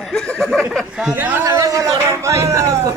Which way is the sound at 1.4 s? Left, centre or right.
Right.